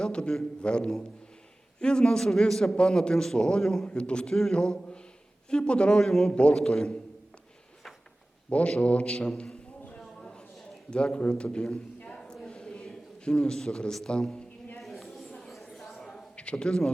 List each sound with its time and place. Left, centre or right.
0.0 s a man's voice: centre
3.8 s a man's voice: centre
6.0 s a man's voice: centre
8.4 s a man's voice: left
10.0 s a sound: centre
10.9 s a man's voice: centre
12.0 s a sound: centre
14.8 s a sound: centre
16.3 s a man's voice: left